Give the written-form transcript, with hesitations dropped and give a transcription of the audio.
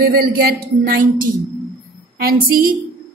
We will get 90. And see,